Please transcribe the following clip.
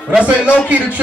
When I say low-key, the